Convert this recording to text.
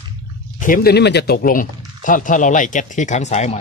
เข็มตัวนี้มันจะตกลง ถ้าเราไล่แก๊สที่ค้างสายมา